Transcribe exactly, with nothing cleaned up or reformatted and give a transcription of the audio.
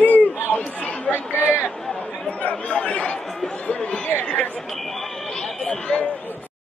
Right there.